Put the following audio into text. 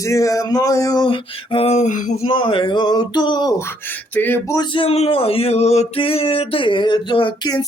Зі мною, мною дух, ти будь зі мною, ти йди до кінця.